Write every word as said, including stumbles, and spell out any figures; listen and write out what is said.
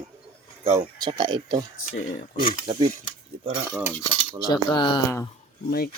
Ikaw. Tsaka ito. Si Eh, lapit. Di para. Tsaka may.